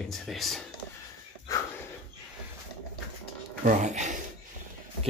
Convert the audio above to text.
Into this. Right.